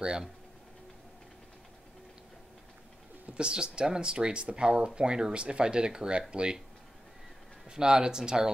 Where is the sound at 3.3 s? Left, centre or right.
Right.